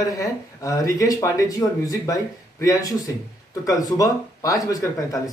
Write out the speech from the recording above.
हैं रिकेश पांडे जी और music by Priyanshu Singh. तो कल सुबह 5:45।